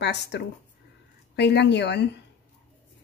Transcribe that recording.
Pass through. Okay lang yon.